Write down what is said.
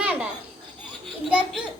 വേണ്ട, ഇതിനകത്ത്.